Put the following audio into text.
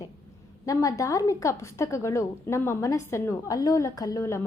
ನಮ್ಮ ಧಾರ್ಮಿಕ ಪುಸ್ತಕಗಳು ನಮ್ಮ ಮನಸ್ಸನ್ನು ಅಲ್ಲೋಲ ಕಲ್ಲೋಲ.